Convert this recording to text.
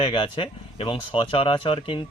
গেছে এবং সচরাচর কিন্তু।